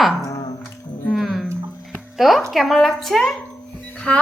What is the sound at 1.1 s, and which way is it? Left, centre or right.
Music, centre.